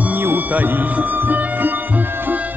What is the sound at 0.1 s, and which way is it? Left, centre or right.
Music, right.